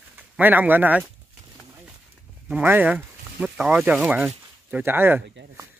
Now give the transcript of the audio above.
Mấy năm rồi anh hai? Năm mấy hả? Mít to hết trơn các bạn ơi. Cho trái rồi.